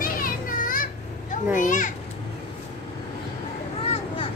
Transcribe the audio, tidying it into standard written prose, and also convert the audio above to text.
ไหน